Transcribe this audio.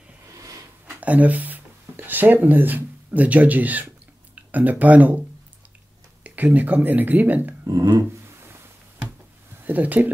And if certain of the judges on the panel couldn't come to an agreement, they'd have taken.